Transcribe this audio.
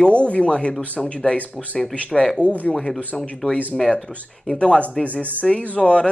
Houve uma redução de 10%, isto é, houve uma redução de 2 metros. Então, às 16 horas,